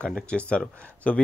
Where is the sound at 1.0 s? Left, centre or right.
Left.